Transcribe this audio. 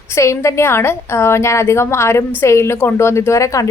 Same തന്നെയാണ്. ഞാൻ അധികം ആരും സെയിലിന് കൊണ്ടുവന്ന് ഇതുവരെ.